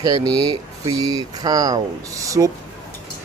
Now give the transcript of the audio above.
ค่นี้ฟรีข้าวซุป